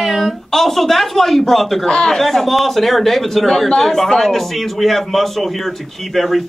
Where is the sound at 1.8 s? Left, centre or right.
Centre.